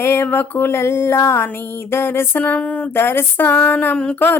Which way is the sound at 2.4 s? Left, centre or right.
Centre.